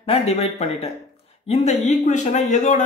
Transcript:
நான் டிவைட் பண்ணிட்டேன். இந்த ஈக்குவேஷனை எதோட?